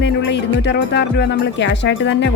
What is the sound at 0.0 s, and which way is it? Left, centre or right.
Speech, left.